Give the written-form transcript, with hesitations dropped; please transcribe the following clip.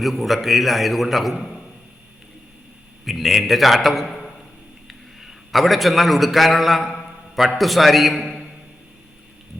ഒരു കുടക്കീഴിലായതുകൊണ്ടാവും. പിന്നെ എന്റെ ചാട്ടവും. അവിടെ ചെന്നാൽ ഉടുക്കാനുള്ള പട്ടുസാരിയും.